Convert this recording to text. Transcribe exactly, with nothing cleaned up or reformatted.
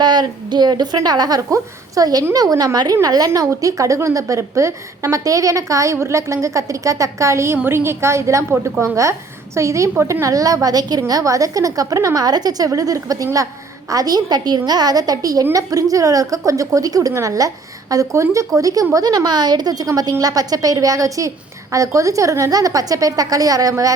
டிஃப்ரெண்ட்டாக அழகாக இருக்கும். ஸோ எண்ணெய் நான் மறுபடியும் நல்லெண்ணெய் ஊற்றி கடுகுளுந்த பருப்பு, நம்ம தேவையான காய், உருளைக்கிழங்கு, கத்திரிக்காய், தக்காளி, முருங்கைக்காய் இதெல்லாம் போட்டுக்கோங்க. ஸோ இதையும் போட்டு நல்லா வதக்கிடுங்க. வதக்குனதுக்கப்புறம் நம்ம அரைச்சி வச்ச விழுது இருக்குது பார்த்தீங்களா, அதையும் தட்டிடுங்க. அதை தட்டி எண்ணெய் பிரிஞ்சு அளவுக்கு கொஞ்சம் கொதிக்க விடுங்க நல்லா. அது கொஞ்சம் கொதிக்கும் போது நம்ம எடுத்து வச்சுக்கோம் பார்த்தீங்களா பச்சை பயிறு வேக வச்சு, அதை கொதிச்சு வரது அந்த பச்சை பயிறு தக்காளி அரை.